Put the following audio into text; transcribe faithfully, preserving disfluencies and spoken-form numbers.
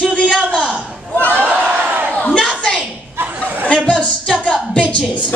To the other? Nothing! They're both stuck-up bitches.